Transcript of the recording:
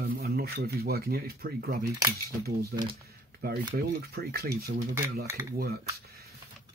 I'm not sure if he's working yet. It's pretty grubby because the door's there, the batteries, but it all looks pretty clean, so with a bit of luck it works.